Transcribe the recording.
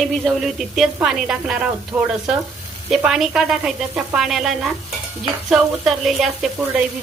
भिजवली होती तेच पाणी टाकणार आहोत थोडंसं. ते पाणी का टाकायचं, त्या पाण्याला ना जी चव उतरलेली असते कुरडई.